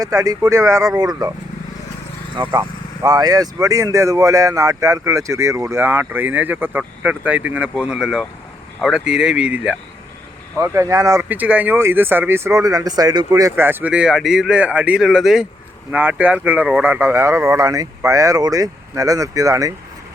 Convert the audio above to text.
തടി കൂടിയ വേറെ റോഡുണ്ടോ നോക്കാം. ആ യെസ്, ഇവിടെയുണ്ട് അതുപോലെ നാട്ടുകാർക്കുള്ള ചെറിയ റോഡ്. ആ ഡ്രെയിനേജൊക്കെ തൊട്ടടുത്തായിട്ട് ഇങ്ങനെ പോകുന്നുണ്ടല്ലോ. അവിടെ തീരെ വീതിയില്ല. ഓക്കെ, ഞാൻ ഉറപ്പിച്ച് കഴിഞ്ഞു. ഇത് സർവീസ് റോഡ് രണ്ട് സൈഡിൽ കൂടിയ ക്രാഷ് ബരി. അടിയിലുള്ളത് നാട്ടുകാർക്കുള്ള റോഡാട്ടോ, വേറെ റോഡാണ്. പഴയ റോഡ് നിലനിർത്തിയതാണ്.